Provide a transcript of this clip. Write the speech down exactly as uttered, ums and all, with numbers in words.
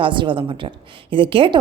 ஆசீர்வாதம் பண்ணுறார். இதை கேட்ட.